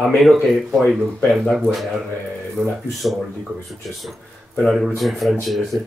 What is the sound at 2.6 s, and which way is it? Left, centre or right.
Speech, right.